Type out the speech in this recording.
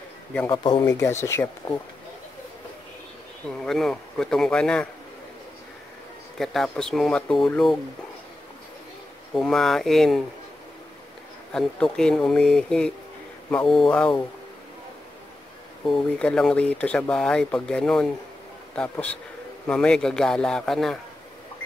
Diyan ka pa humiga sa shop ko. Ano, gutom ka na. Katapos mong matulog, kumain, antukin, umihi, mauhaw. Uuwi ka lang rito sa bahay pag ganun. Tapos mamaya gagala ka na.